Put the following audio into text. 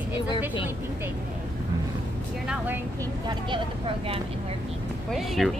It's officially pink day today. If you're not wearing pink, you got to get with the program and wear pink. Where did you get